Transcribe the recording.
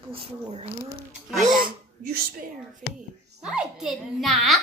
Go four, huh? Am I done? You spit in her face. No, I did not.